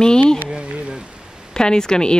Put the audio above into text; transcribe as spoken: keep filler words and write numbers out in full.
Me? You're gonna eat it. Penny's gonna eat